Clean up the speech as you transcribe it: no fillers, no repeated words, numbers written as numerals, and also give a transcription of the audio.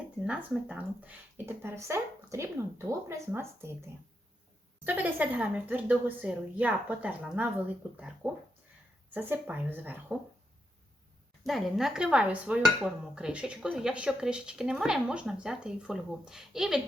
На сметану. І тепер все потрібно добре змастити. 150 грамів твердого сиру я потерла на велику терку, засипаю зверху. Далі накриваю свою форму кришечкою. Якщо кришечки немає, можна взяти і фольгу. І